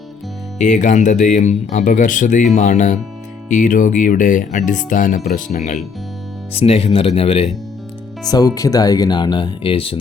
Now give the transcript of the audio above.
ഏകാന്തതയും അപകർഷതയുമാണ് ഈ രോഗിയുടെ അടിസ്ഥാന പ്രശ്നങ്ങൾ. സ്നേഹം നിറഞ്ഞവരെ, സൗഖ്യദായകനാണ് യേശു.